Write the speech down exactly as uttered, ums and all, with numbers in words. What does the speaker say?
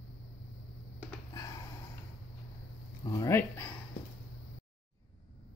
All right.